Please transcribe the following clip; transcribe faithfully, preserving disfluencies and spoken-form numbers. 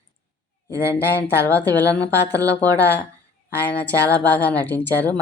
ఇదండి. ఆయన తర్వాత విలన్ పాత్రలో కూడా ఆయన చాలా బాగా నటించారు.